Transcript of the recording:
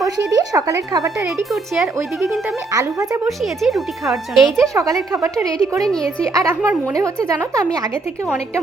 বসিয়ে দিয়ে সকালের খাবারটা রেডি করছি, আর ওইদিকে কিন্তু আমি আলু ভাজা বসিয়েছি রুটি খাওয়ার জন্য। এই যে সকালের খাবারটা রেডি করে নিয়েছি, আর আমার মনে হচ্ছে জানো তো আমি আগে থেকে অনেকটা